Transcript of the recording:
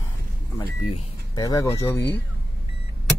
အမလီပြီးဘယ်ဘက်ကုန်ချိုးပြီ။